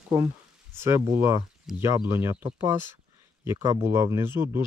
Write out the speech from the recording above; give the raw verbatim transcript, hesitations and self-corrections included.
Це була яблуня Топаз, яка була внизу дуже.